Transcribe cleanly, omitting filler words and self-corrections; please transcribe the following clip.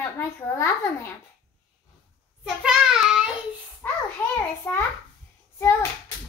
Out my cool lava lamp. Surprise! Oh, hey, Alyssa. So,